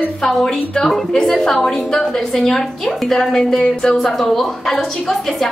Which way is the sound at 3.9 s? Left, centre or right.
Centre.